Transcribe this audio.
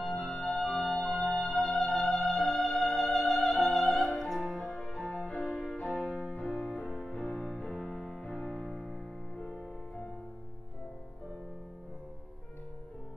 (no speech)